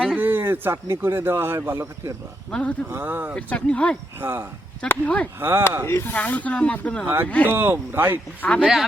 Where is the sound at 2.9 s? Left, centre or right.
Right.